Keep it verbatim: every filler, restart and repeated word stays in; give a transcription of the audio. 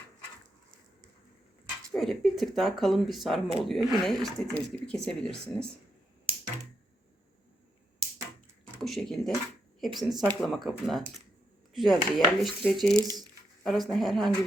Böyle bir tık daha kalın bir sarma oluyor. Yine istediğiniz gibi kesebilirsiniz. Bu şekilde hepsini saklama kabına güzelce yerleştireceğiz. Arasına herhangi